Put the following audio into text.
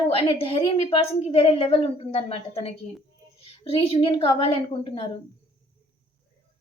అనే ధైర్యం ఈ పర్సన్కి వేరే లెవెల్ ఉంటుందన్నమాట. తనకి రీయూనియన్ కావాలి అనుకుంటున్నారు.